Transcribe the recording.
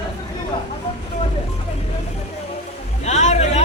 ಯಾರು?